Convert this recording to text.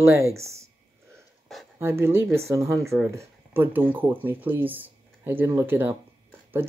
Legs. I believe it's 100, but don't quote me, please. I didn't look it up. But